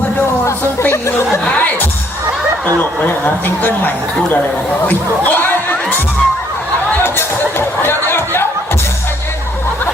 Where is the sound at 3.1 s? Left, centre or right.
Left.